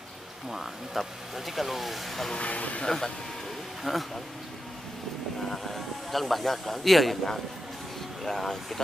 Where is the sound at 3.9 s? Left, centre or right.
Centre.